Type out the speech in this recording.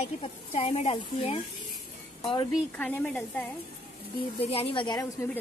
चाय में डालती है और भी खाने में डलता है, बिरयानी वगैरह उसमें भी।